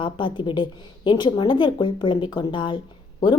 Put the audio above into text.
காப்பாற்றிவிடு என்று மனதிற்குள் புலம்பிக் கொண்டாள். ஒரு.